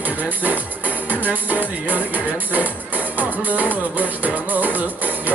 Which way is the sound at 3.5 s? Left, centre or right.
Right.